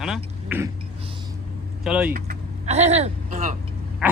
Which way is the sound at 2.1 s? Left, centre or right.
Right.